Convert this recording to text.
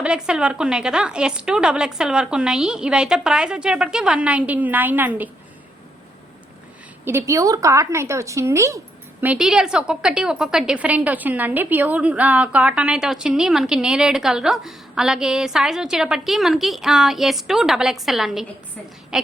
XXL వరకు ఉన్నాయి కదా, S to XXL వరకు ఉన్నాయి. ఇవైతే ప్రైస్ వచ్చేటప్పటికి 199 అండి. ఇది ప్యూర్ కాటన్ అయితే వచ్చింది. మెటీరియల్స్ ఒక్కొక్కటి ఒక్కొక్క డిఫరెంట్ వచ్చిందండి. ప్యూర్ కాటన్ అయితే వచ్చింది మనకి, నేరేడు కలరు. అలాగే సైజ్ వచ్చేటప్పటికి మనకి S to XXL అండి.